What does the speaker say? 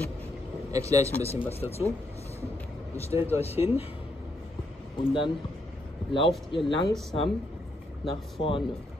Erkläre ich ein bisschen was dazu. Ihr stellt euch hin und dann lauft ihr langsam nach vorne.